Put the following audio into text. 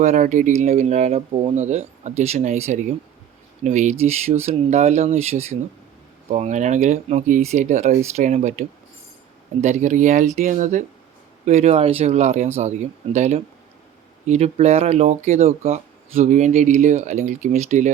Verratti ഡീലിന് പിന്നാലെ പോകുന്നത് അത്യാവശ്യം നൈസായിരിക്കും. പിന്നെ വേജ് ഇഷ്യൂസ് ഉണ്ടാവില്ല എന്ന് വിശ്വസിക്കുന്നു. അപ്പോൾ അങ്ങനെയാണെങ്കിൽ നമുക്ക് ഈസി ആയിട്ട് രജിസ്റ്റർ ചെയ്യാനും പറ്റും. എന്തായിരിക്കും റിയാലിറ്റി എന്നത് വരും ആഴ്ചകളിൽ അറിയാൻ സാധിക്കും. എന്തായാലും ഈ ഒരു പ്ലെയറെ ലോക്ക് ചെയ്ത് വെക്കുക. സുബിമെൻഡി ഡീല് അല്ലെങ്കിൽ കിമിഷ് ഡീല്.